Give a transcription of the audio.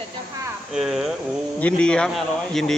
เจ้าภาพ เออโอ้ ยินดีครับ 500 ยินดี